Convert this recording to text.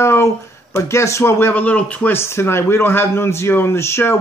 But guess what? We have a little twist tonight. We don't have Nunzio on the show.